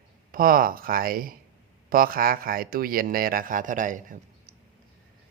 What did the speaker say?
พ่อค้าขายตู้เย็นในราคาเท่าใดนะครับ